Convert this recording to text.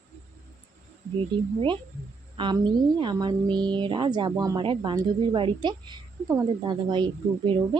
Ready হয়ে আমি, আমার মেয়েরা যাব আমার এক বান্ধবীর বাড়িতে। তোমাদের দাদাভাই একটু বেরোবে।